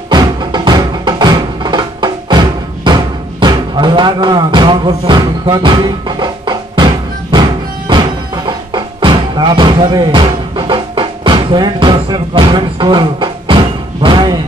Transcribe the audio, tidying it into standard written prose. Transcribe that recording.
ଅଭିବାଦନ ଗ୍ରହଣ କରୁଛନ୍ତି ମୁଖ୍ୟ ଅତିଥି। ତା ପଛରେ Saint Joseph convent school Bonai.